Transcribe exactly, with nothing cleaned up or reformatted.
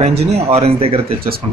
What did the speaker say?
ఆరెంజ్ని orange దగ్గర తెచ్చేసుకుంటాం.